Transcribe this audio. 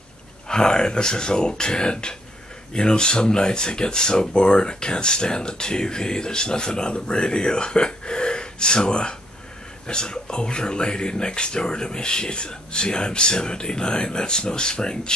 Hi, this is old Ted. You know, some nights I get so bored I can't stand the TV. There's nothing on the radio. So, there's an older lady next door to me. See, I'm 79. That's no spring.